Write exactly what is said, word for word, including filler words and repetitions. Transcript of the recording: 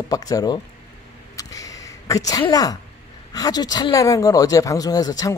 박자로. 그 찰나, 아주 찰나라는 건 어제 방송에서 참고.